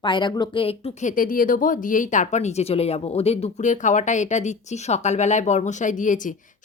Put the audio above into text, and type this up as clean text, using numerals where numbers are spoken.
পায়রাগুলোকে একটু খেতে দিয়ে দেবো, দিয়েই তারপর নিচে চলে যাব। ওদের দুপুরের খাওয়াটা এটা দিচ্ছি, সকালবেলায় বরমশাই দিয়েছে।